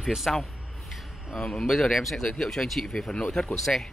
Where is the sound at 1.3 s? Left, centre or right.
Centre.